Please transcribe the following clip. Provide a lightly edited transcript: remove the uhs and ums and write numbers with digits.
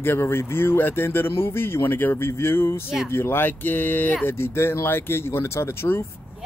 Give a review at the end of the movie. You want to give a review, see if you like it. Yeah. If you didn't like it, you're going to tell the truth?